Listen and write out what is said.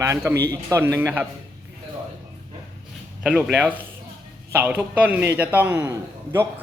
ร้านก็มีอีกต้นหนึ่งนะครับ สรุปแล้ว เสาทุกต้นนี่จะต้องยก